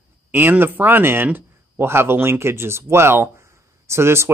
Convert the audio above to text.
And the front end will have a linkage as well. So this way